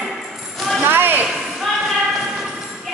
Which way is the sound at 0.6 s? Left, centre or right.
Centre.